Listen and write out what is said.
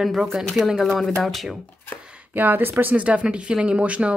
and broken, feeling alone without you. Yeah, this person is definitely feeling emotional.